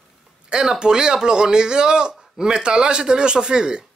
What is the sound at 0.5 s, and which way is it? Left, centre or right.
Speech, right.